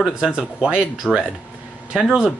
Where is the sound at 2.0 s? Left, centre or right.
Centre.